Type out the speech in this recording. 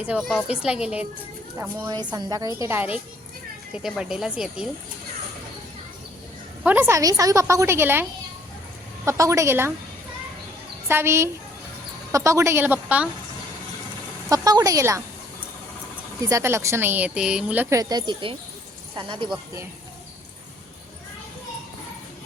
तिचे पप्पा ऑफिसला गेलेत, त्यामुळे संध्याकाळी ते डायरेक्ट तिथे बड्डेलाच येतील. हो ना सावी? सावी, पप्पा कुठे गेलाय? पप्पा कुठे गेला? सावी, पप्पा कुठे गेला? पप्पा, पप्पा कुठे गेला? तिचं आता लक्ष नाही आहे. ते मुलं खेळत आहेत तिथे, त्यांना ती बघते.